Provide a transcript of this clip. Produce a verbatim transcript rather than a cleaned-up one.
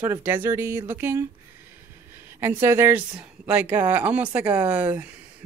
Sort of deserty looking. And so there's like a, almost like a